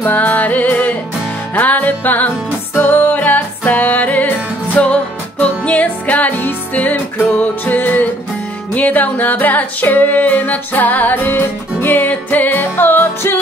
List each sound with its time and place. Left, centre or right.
0.0 s music: left